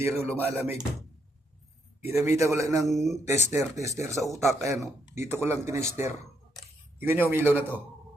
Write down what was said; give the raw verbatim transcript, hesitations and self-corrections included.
Hindi raw lumalamig. Ginamitan ko lang ng tester, tester sa utak. Ayan o. Dito ko lang tinester. Tignan nyo, umilaw na to.